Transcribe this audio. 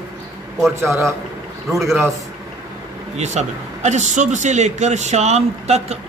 और चारा, root grass, ये सब है। अच्छा, सुबह से लेकर शाम तक।